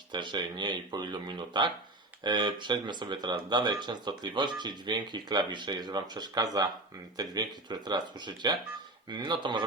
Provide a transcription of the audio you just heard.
Czy też nie i po ilu minutach. Przejdźmy sobie teraz dalej. Częstotliwości, dźwięki, klawisze. Jeżeli Wam przeszkadza te dźwięki, które teraz słyszycie, no to możemy.